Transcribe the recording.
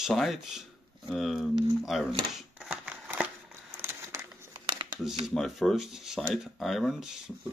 Sight irons. This is my first sight irons.